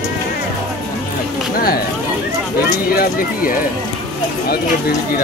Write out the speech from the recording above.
कितना है? Baby giraffe देखी है? हाँ तो बेबी जिराफ।